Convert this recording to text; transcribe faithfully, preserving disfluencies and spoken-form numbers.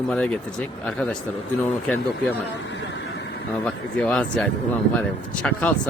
Numaraya getirecek. Arkadaşlar o dün onu kendi okuyamadı. Ama bak diyor az caydı. Ulan var ya bu çakalsa.